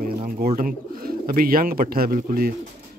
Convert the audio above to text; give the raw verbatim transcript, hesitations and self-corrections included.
नाम गोल्डन, अभी यंग पट्ठा है बिल्कुल ये।